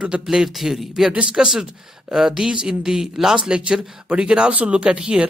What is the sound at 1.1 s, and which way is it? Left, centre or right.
Speech, right.